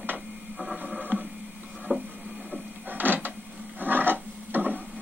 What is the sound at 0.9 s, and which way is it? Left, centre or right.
Radio, right.